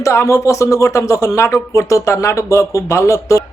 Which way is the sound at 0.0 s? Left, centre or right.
Left.